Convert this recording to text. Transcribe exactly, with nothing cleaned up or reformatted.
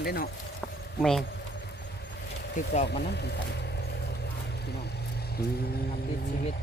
ได้เนาะ แม่น ถึกดอกมันนั่นถึงกัน พี่น้อง อืม ติดชีวิต.